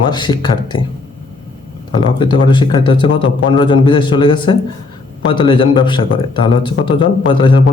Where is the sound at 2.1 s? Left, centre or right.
Centre.